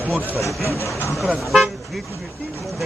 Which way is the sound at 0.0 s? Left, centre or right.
Right.